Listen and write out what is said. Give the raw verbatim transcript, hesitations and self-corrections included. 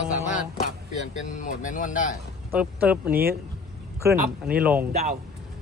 สามารถปรับเปลี่ยนเป็นโหมด manual ได้ ตึ๊บตึ๊บอันนี้ขึ้น อันนี้ลง Down.